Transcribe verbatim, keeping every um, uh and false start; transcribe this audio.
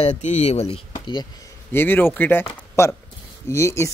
जाती है ये वाली, ठीक है। ये भी रॉकेट है पर ये इस।